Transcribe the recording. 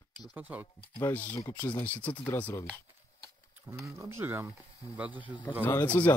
Do fasolki. Weź, Żuku, przyznaj się, co ty teraz robisz? Odżywiam. Bardzo się zdrowo. No ale co zjadłeś?